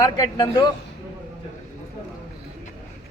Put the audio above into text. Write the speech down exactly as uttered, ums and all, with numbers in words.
Market Nandu.